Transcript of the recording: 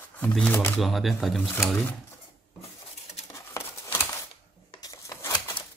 Intinya bagus banget ya, tajam sekali.